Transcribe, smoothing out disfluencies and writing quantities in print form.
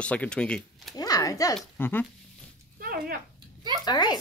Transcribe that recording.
Just like a Twinkie. Yeah, it does. Mm-hmm. Oh, yeah. All right.